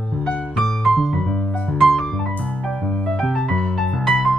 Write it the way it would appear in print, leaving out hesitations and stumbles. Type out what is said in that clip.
(no speech)